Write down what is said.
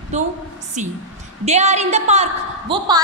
तो see, they are in the park, वो park.